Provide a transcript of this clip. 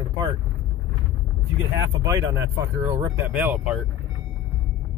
It apart. If you get half a bite on that fucker, it'll rip that bale apart.